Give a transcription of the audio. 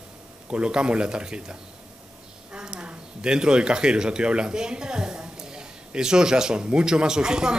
Colocamos la tarjeta. Ajá. Dentro del cajero, ya estoy hablando. Dentro del cajero. Eso ya son mucho más sofisticados.